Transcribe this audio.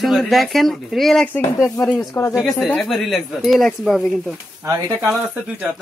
দেখেন রিল্যাক্সে কিন্তু একবারে ইউজ করা যাচ্ছে, ঠিক আছে, একবার রিল্যাক্স ভাবে, রিল্যাক্স ভাবে কিন্তু। আর এটা কালার আছে দুইটা।